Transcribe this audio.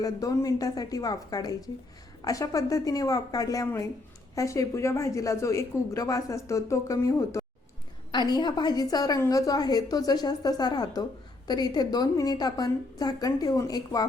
2 मिनिटांसाठी वाफ काढायची. अशा पद्धतीने वाफ काढल्यामुळे ह्या शेपूच्या भाजीला जो एक उग्र वास असतो तो कमी होतो आणि ह्या भाजीचा रंग जो आहे तो जशाच तसा राहतो. तर इथे 2 मिनिट आपण झाकण ठेवून एक वाफ.